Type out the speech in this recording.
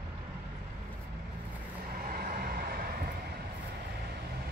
(no speech)